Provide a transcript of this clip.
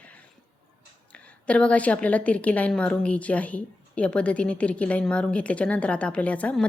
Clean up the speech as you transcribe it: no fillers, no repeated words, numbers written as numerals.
तर बघा, अशी आपल्याला तिरकी लाईन मारून घ्यायची आहे. या पद्धतीने तिरकी लाईन मारून घेतल्याच्या नंतर आता आपल्याला याचा